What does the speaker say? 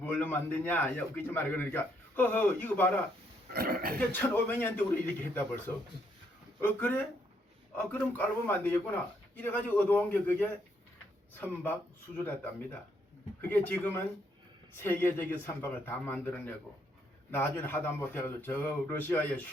뭘로 만드냐? 야, 웃기지 마라. 그러니까 허허 이거 봐라. 이게 1500년대 우리 이렇게 했다 벌써. 어 그래? 아 그럼 깔보면 안 되겠구나. 이래가지고 얻어온 게 그게 선박 수주랬답니다. 그게 지금은 세계적인 선박을 다 만들어내고 나중에 하다 못해가지고 저 러시아의.